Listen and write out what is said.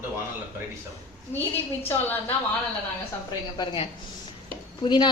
வானல்ல பிரட்டி சாப்பிடுவோம். மீதி மிச்சம்லாம் தான் வானல்ல நாங்க சாப்பிட்றீங்க பாருங்க. புதினா.